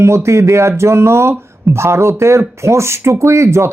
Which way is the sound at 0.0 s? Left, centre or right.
Right.